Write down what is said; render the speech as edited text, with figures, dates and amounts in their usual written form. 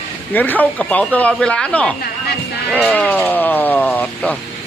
เงินเข้ากระเป๋าตลอดเวลาเนาะ เออ ต่อ